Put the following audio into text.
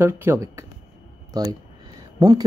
cubic. طيب ممكن.